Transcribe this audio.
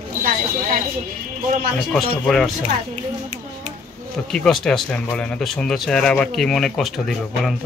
অনেক কষ্ট করে আসছেন। তো কি কষ্টে আসলেন বলেন? এত সুন্দর চেহারা, আবার কি মনে কষ্ট দিল বলেন তো?